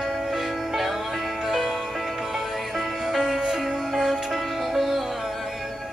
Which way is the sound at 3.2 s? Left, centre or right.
Centre.